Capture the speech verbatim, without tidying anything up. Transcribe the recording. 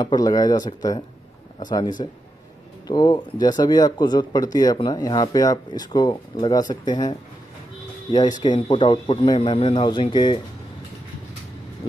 पर लगाया जा सकता है आसानी से। तो जैसा भी आपको ज़रूरत पड़ती है अपना, यहाँ पे आप इसको लगा सकते हैं या इसके इनपुट आउटपुट में मेम्ब्रेन हाउसिंग के।